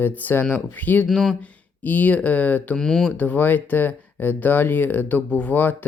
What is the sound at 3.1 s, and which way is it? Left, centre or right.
Speech, left.